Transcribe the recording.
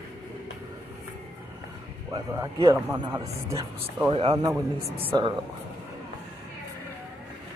Whether I get them or not is a different story. I know we need some syrup.